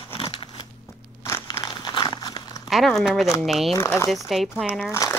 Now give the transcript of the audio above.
I don't remember the name of this day planner.